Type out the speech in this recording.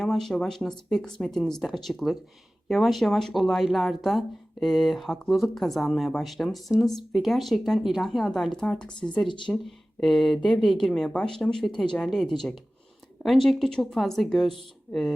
Yavaş yavaş nasip ve kısmetinizde açıklık, yavaş yavaş olaylarda haklılık kazanmaya başlamışsınız ve gerçekten ilahi adalet artık sizler için devreye girmeye başlamış ve tecelli edecek. Öncelikle çok fazla göz